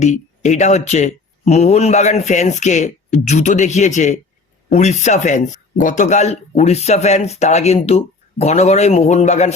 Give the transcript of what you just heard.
এটা হচ্ছে মোহনবাগান ফ্যান্সকে জুতো দেখিয়েছে উড়িষ্যা ফ্যান্স। গতকাল উড়িষ্যা ফ্যান্স তারা কিন্তু ঘন ঘনই মোহনবাগান।